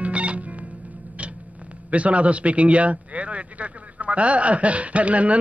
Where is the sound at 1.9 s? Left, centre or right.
Right.